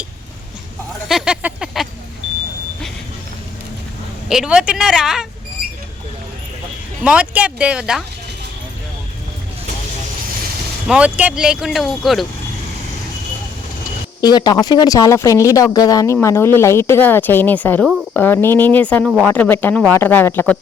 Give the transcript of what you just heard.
ఎడిపోతున్నారా? Mouth cap దేవదా? Mouth cap లేకుండా ఊకోడు. ఇక toffee కూడా చాలా ఫ్రెండ్లీ డాగ్ కదా అని మన వాళ్ళు లైట్గా చైనేశారు. నేనేం చేశాను, వాటర్ పెట్టాను, వాటర్ తాగట్లే.